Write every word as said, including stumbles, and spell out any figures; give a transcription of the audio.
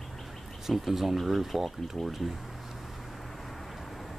Something's on the roof walking towards me.